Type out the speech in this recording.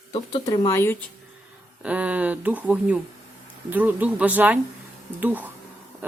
Тобто тримають дух вогню, дух бажань, дух.